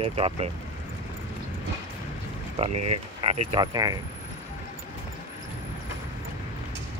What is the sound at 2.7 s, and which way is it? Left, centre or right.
Speech, right.